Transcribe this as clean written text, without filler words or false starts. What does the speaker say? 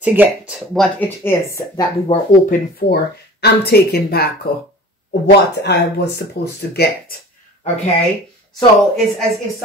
to get what it is that we were hoping for. I'm taking back what I was supposed to get. Okay? So it's as if